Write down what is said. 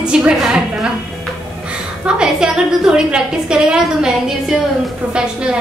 अच्छी बनाया था। हाँ वैसे अगर तू थोड़ी प्रैक्टिस करेगा ना तो मेहंदी से प्रोफेशनल।